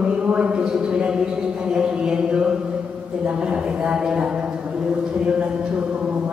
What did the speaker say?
Conmigo en que si estuviera aquí se estaría riendo de la gravedad del acto. Le gustaría un acto como